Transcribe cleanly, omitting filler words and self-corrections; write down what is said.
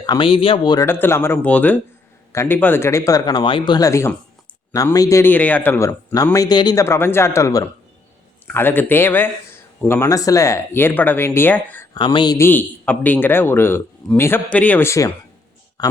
அமைதியாக ஒரு இடத்தில் அமரும் போது கண்டிப்பாக அது கிடைப்பதற்கான வாய்ப்புகள் அதிகம். நம்மை தேடி இரையாற்றல் வரும், நம்மை தேடி இந்த பிரபஞ்ச ஆற்றல் வரும். அதற்கு தேவை உங்கள் மனசில் ஏற்பட வேண்டிய அமைதி அப்படிங்கிற ஒரு மிகப்பெரிய விஷயம்.